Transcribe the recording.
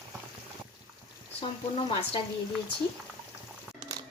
সম্পূর্ণ মাছটা দিয়ে দিয়েছি।